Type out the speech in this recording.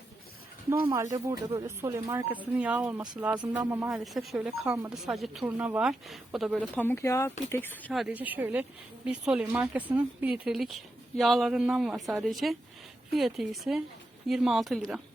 Normalde burada böyle Sole markasının yağı olması lazımdı ama maalesef şöyle kalmadı. Sadece turna var. O da böyle pamuk yağı. Bir tek sadece şöyle bir Sole markasının 1 litrelik yağlarından var sadece. Fiyatı ise 26 lira.